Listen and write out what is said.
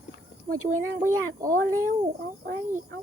มาช่วยนางพญาก่อนเร็ว เอาไปเอา